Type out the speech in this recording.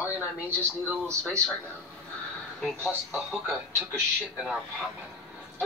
Ari and I may just need a little space right now. And plus, a hooker took a shit in our apartment.